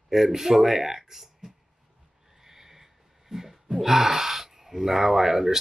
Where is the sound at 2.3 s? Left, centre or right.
Centre.